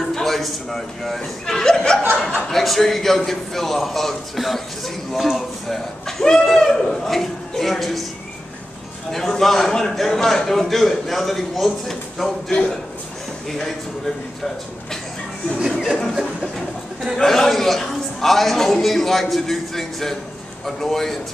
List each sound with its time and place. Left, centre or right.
0.1 s a man's voice: centre
9.3 s a man's voice: centre
12.4 s speech: centre
13.5 s a man's voice: centre
15.7 s speech: centre
17.2 s a man's voice: centre